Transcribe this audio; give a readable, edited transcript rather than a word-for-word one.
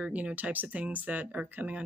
types of things that are coming on.